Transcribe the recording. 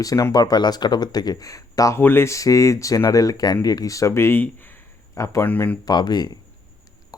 বেশি নাম্বার পায় লাস্ট কাট অফের থেকে, তাহলে সে জেনারেল ক্যান্ডিডেট হিসাবেই অ্যাপয়েন্টমেন্ট পাবে।